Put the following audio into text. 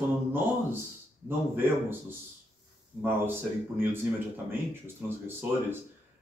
Quando nós não vemos os maus serem punidos imediatamente, os transgressores.